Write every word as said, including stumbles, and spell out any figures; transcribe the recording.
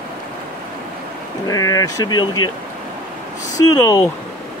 There, I should be able to get pseudo.